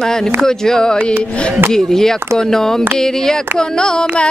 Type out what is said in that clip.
من کجایی؟ گریه کنم، گریه کنم.